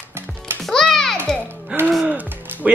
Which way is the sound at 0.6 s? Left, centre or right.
Centre.